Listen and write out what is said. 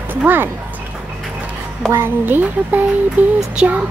One. One little baby jump.